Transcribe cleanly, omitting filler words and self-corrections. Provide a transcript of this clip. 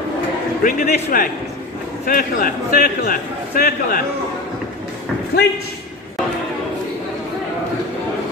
Bring her this way. Circle her, circle her, circle her. Clinch!